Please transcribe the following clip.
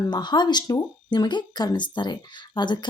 ಮಹಾವಿಷ್ಣುವು ನಿಮಗೆ ಕರುಣಿಸ್ತಾರೆ. ಅದಕ್ಕೆ.